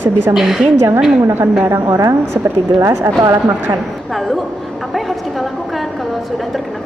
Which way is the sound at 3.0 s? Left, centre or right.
Right.